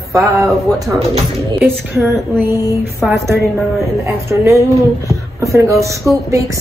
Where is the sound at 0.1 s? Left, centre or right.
Centre.